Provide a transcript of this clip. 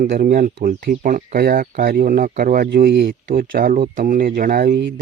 દરમિયાન ભૂલથી પણ કયા કાર્યો ન કરવા જોઈએ, તો ચાલો તમને જણાવી.